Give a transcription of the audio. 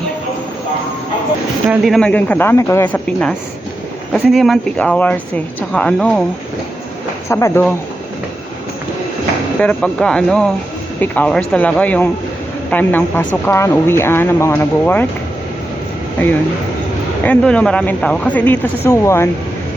Pero hindi naman ganun kadami kagaya sa Pinas. Kasi hindi naman peak hours eh. Tsaka ano, Sabado. Pero pagka ano, peak hours talaga yung time ng pasukan, uwian ng mga nag-work. Ayun. Ayun doon, oh, maraming tao. Kasi dito sa Suwon,